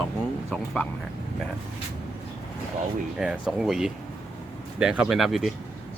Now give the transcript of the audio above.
สองฝั่งนะฮะ สองหวี เออสองหวี แดงเข้าไปนับดูดิ